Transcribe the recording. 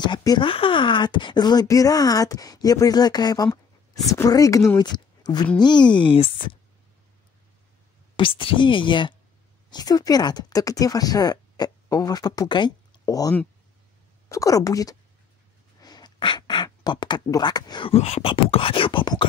Я пират, злой пират. Я предлагаю вам спрыгнуть вниз. Быстрее. Если вы пират, то где ваш попугай? Он скоро будет. Папка дурак. Попугай, попугай.